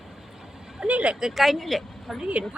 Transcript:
อันนี้แหละใกล้ๆนี่แหละพอได้เห็น